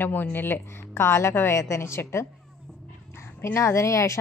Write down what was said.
മുന്നിൽ കാലൊക്കെ വേദനിച്ചിട്ട്. പിന്നെ അതിന് ശേഷം.